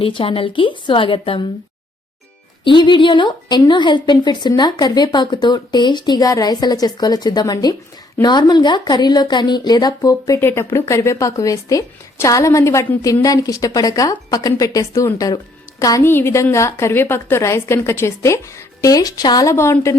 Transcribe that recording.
Channel కి స్వాగతం. ఈ వీడియోలో ఎన్నో హెల్త్ బెనిఫిట్స్ ఉన్న కరివేపాకుతో టేస్టీగా రైస్ ఎలా చేసుకోవాలో చూద్దామండి. నార్మల్ గా కర్రీలో కానీ లేదా పోపు పెట్టేటప్పుడు కరివేపాకు వేస్తే చాలా మంది వాటిని తినడానికి ఇష్టపడక పక్కన పెట్టేస్తూ ఉంటారు. కానీ ఈ విధంగా కరివేపాకుతో రైస్ కనుక చేస్తే టేస్ట్ చాలా బాగుంటుంది.